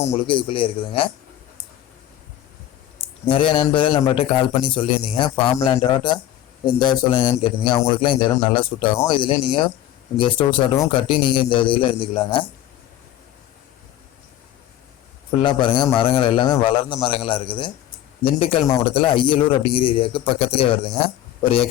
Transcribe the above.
உங்களுக்கு இதுக்குள்ளேயே இருக்குதுங்க. நிறைய நண்பர்கள் நம்மகிட்ட கால் பண்ணி சொல்லியிருந்தீங்க, ஃபார்ம் லேண்டோட்ட இந்த சொல்லுங்கன்னு கேட்டிருந்தீங்க. அவங்களுக்குலாம் இந்த இடம் நல்லா சூட் ஆகும். இதில் நீங்கள் கெஸ்ட் ஹவுஸ் ஆட்டமும் கட்டி நீங்கள் இந்த இதில் இருந்துக்கலாங்க. ஃபுல்லாக பாருங்கள், மரங்கள் எல்லாமே வளர்ந்த மரங்களாக இருக்குது. திண்டுக்கல் மாவட்டத்தில் அய்யலூர் அப்படிங்கிற ஏரியாவுக்கு பக்கத்துலேயே வருதுங்க. ஒரு